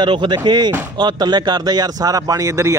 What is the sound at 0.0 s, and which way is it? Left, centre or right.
A man's voice, centre.